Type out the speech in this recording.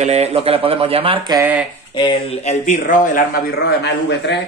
Lo que le podemos llamar, que es el B-Rock, el arma B-Rock, además el V3.